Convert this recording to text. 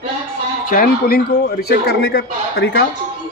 चैन pulling को reset करने का तरीका।